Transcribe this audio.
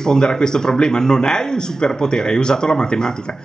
Rispondere a questo problema. Non hai un superpotere, hai usato la matematica.